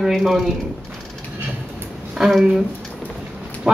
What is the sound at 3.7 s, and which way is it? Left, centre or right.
Dog, centre.